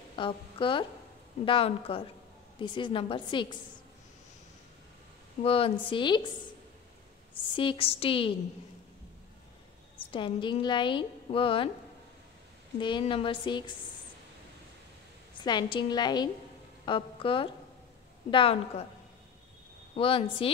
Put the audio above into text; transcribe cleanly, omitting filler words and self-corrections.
Up curve, down curve. This is number 6. 1 6 16. Standing line 1, then number 6, slanting line, up curve, down curve. 1 6.